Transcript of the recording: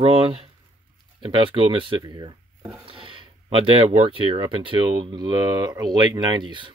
Ron in Pascagoula, Mississippi here. My dad worked here up until the late 90s.